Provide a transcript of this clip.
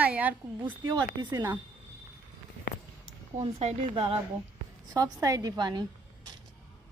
আর বুঝতেও পারতেছি না কোন সাইডে দাঁড়াবো, সব সাইডই পানি।